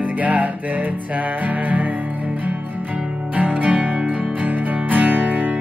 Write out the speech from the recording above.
Got the time.